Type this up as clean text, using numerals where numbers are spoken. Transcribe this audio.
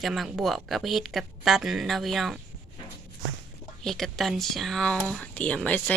ก็หมักบวบกับเห็ดกระตันเนาะพี่น้อง เห็ดกระตันสิเฮาเตรียมไว้ใส่